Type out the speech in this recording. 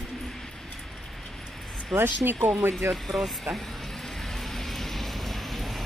Сплошняком идет просто.